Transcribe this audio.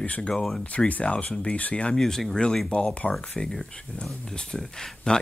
Ago in 3000 BC. I'm using really ballpark figures, just to not.